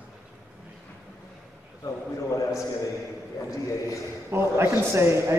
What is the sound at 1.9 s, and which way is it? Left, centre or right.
Speech, left.